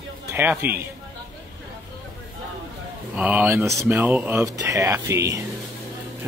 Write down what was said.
Taffy. Ah, and the smell of taffy.